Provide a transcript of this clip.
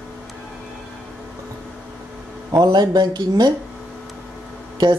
Online banking में कैसे।